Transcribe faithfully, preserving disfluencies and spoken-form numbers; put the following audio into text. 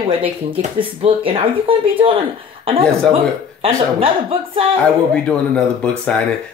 Where they can get this book. And are you going to be doing another book? Yes, I will. Yes, I will. Another book signing? I will be doing another book signing.